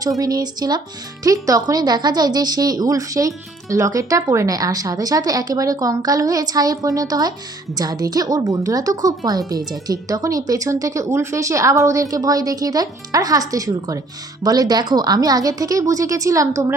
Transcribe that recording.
ছবি নিয়ে এসেছিলাম। ঠিক তখনই দেখা যায় যে সেই উলফ সেই লকেটটা পরে নেয় আর সাথে সাথে একেবারে কঙ্কাল হয়ে ছাইয়ে পরিণত হয়, যা দেখে ওর বন্ধুরা তো খুব ভয় পেয়ে যায়। ঠিক তখনই পেছন থেকে উলফ এসে আবার ওদেরকে ভয় দেখিয়ে দেয় আর হাসতে শুরু করে, বলে দেখো আমি আগে থেকেই বুঝে গেছিলাম তোমরা।